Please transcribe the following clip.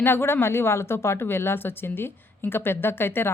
అయినా కూడా మళ్ళీ వాళ్ళతో పాటు వెళ్ళాల్సి వచ్చింది. ఇంకా పెద్దక్క అయితే.